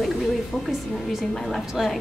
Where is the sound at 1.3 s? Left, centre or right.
Centre.